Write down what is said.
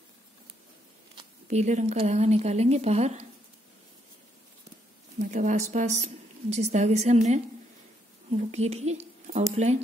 पीले रंग का धागा निकालेंगे बाहर, मतलब आसपास जिस धागे से हमने वो की थी आउटलाइन।